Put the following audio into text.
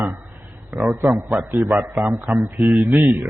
เราต้องปฏิบัติตามคัมภีร์นี่